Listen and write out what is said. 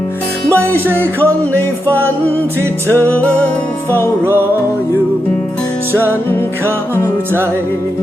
ไม่ใช่คนในฝันที่เธอเฝ้ารออยู่ ฉันเข้าใจ